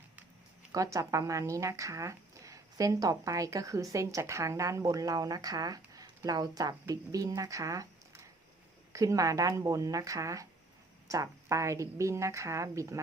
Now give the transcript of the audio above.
ก็จะประมาณนี้นะคะ เส้นต่อไปก็คือเส้นจากทางด้านบนเรานะคะ เราจับริบบิ้นนะคะ ขึ้นมาด้านบนนะคะ จับปลายริบบิ้นนะคะ บิดมา